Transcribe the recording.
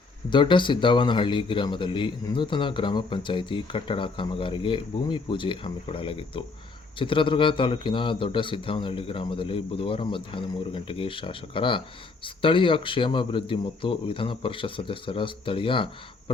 ದೊಡ್ಡ ಸಿದ್ದವನಹಳ್ಳಿ ಗ್ರಾಮದಲ್ಲಿ ನೂತನ ಗ್ರಾಮ ಪಂಚಾಯಿತಿ ಕಟ್ಟಡ ಕಾಮಗಾರಿಗೆ ಭೂಮಿ ಪೂಜೆ ಹಮ್ಮಿಕೊಳ್ಳಲಾಗಿತ್ತು. ಚಿತ್ರದುರ್ಗ ತಾಲೂಕಿನ ದೊಡ್ಡ ಸಿದ್ದವನಹಳ್ಳಿ ಗ್ರಾಮದಲ್ಲಿ ಬುಧವಾರ ಮಧ್ಯಾಹ್ನ 3 ಗಂಟೆಗೆ ಶಾಸಕರ ಸ್ಥಳೀಯ ಕ್ಷೇಮಾಭಿವೃದ್ಧಿ ಮತ್ತು ವಿಧಾನ ಪರಿಷತ್ ಸದಸ್ಯರ ಸ್ಥಳೀಯ.